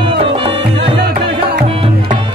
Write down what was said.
Jalan, jalan, jalan.